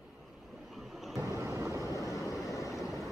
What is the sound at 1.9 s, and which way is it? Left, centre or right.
Waves, left.